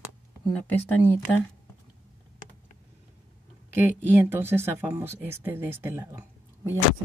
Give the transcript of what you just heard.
Una pestañita y entonces zafamos este de este lado. Voy a hacer.